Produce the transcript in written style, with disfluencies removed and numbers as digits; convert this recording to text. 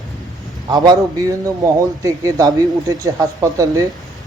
আবারও বিভিন্ন মহল থেকে দাবি উঠেছে হাসপাতালে।